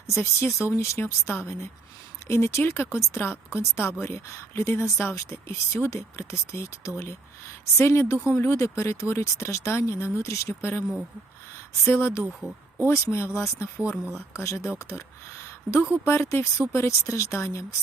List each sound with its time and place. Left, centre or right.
0.1 s speech: left
11.9 s speech: left
12.3 s speech: centre
12.9 s a woman's voice: left